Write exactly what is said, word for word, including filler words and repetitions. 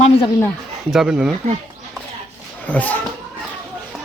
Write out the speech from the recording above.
আমি যাবি না। যাবেন না? না? আচ্ছা।